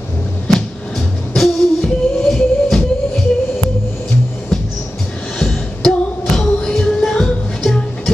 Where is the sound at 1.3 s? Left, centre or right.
Centre.